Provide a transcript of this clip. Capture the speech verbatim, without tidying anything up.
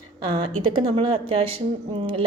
ഇതൊക്കെ നമ്മൾ അത്യാവശ്യം.